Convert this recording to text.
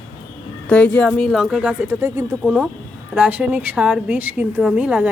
তো এই যে আমি লঙ্কার গাছ, এটাতে কিন্তু কোনো রাসায়নিক সার বিষ কিন্তু আমি লাগাই।